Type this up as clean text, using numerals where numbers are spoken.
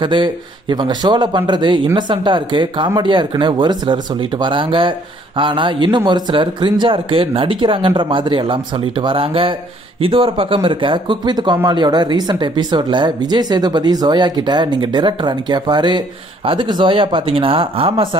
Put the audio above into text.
இவங்க ஷோல பண்றது இன்னசென்ட்டா இருக்கு, காமெடியா இருக்குன்னு ஒரு சிலர் சொல்லிட்டு வராங்க. ஆனா இன்னும் ஒரு சிலர் கிரிஞ்சா இருக்கு, நடிக்கிறாங்கன்ற மாதிரி எல்லாம் சொல்லிட்டு வராங்க. இது ஒரு பக்கம் இருக்க, குக் வித் கோமாளியோட ரீசெண்ட் எபிசோட்ல விஜய் சேதுபதி ஜோயா கிட்ட நீங்க டிரெக்டரான்னு கேட்பாரு. அதுக்கு ஜோயா பாத்தீங்கன்னா ஆமா சார்.